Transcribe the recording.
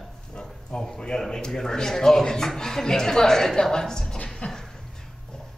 Oh, We gotta make it We gotta first. Oh, you did that, I did that last time too.